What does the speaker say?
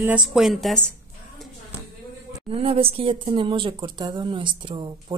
Las cuentas. Una vez que ya tenemos recortado nuestro